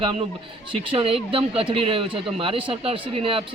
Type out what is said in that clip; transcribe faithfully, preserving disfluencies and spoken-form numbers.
ગામનું શિક્ષણ એકદમ કથળી રહ્યું છે. તો મારી સરકારશ્રીને આપ.